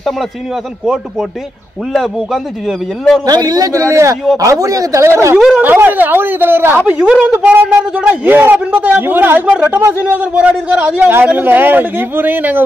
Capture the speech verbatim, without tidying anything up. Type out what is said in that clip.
ரெட்டமலை சீனிவாசன் கோட்டு போட்டு உள்ள உட்கார்ந்து எல்லோருக்கும் இல்ல சொல்லலையே. அவரு எங்க தலைவர், இவரு வந்து அவரு எங்க தலைவர். அப்ப இவர் வந்து போராடினார்னு சொல்றா, ஈவெரா பின்பத்தை அதுக்கு மாதிரி ரெட்டமலை சீனிவாசன் போராடி இருக்காரு. அது இவரையும் நாங்க.